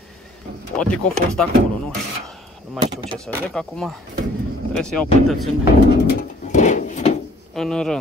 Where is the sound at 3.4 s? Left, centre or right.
Centre.